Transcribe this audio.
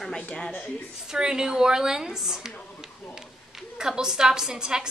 Or my dad is. Through New Orleans, couple stops in Texas.